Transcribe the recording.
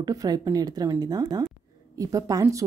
போட்டு ஃப்ரை பண்ணி எடுத்துட வேண்டியதான். இப்போ பேன்.